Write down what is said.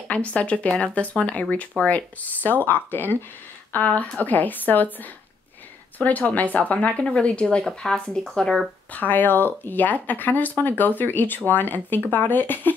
I'm such a fan of this one. I reach for it so often. Okay, so it's what I told myself. I'm not going to really do like a pass and declutter pile yet. I kind of just want to go through each one and think about it.